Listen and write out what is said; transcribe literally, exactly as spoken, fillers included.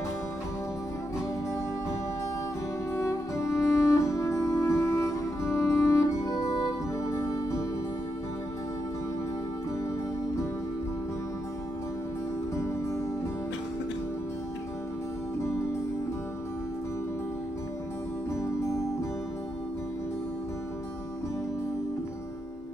(no speech)